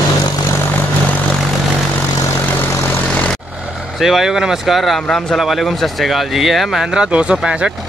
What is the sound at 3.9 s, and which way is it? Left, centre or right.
Speech, centre.